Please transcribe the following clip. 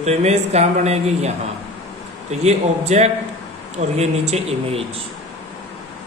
तो इमेज कहाँ बनेगी? यहाँ। तो ये ऑब्जेक्ट और ये नीचे इमेज।